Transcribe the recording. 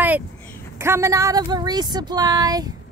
Right, coming out of a resupply.